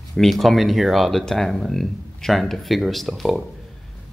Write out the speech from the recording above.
Me coming here all the time and trying to figure stuff out.